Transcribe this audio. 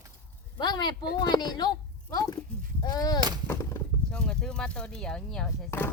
เบิ่งแม่ปูให้นี่ลุกลุก เออ ช่วงก็ถือมาตัวเดียวเหี่ยวใช่ซะ